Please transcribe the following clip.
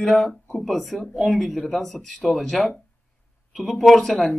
Lira, kupası 11 liradan satışta olacak. Tulu porselen.